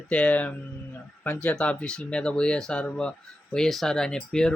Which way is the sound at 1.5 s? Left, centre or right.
Centre.